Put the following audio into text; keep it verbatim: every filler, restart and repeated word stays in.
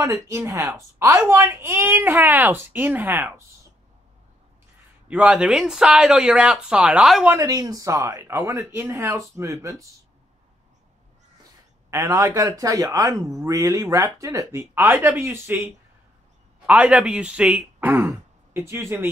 Want it in-house. I want in-house. In-house. You're either inside or you're outside. I want it inside. I want it in-house movements. And I gotta tell you, I'm really wrapped in it. The I W C, I W C, it's using the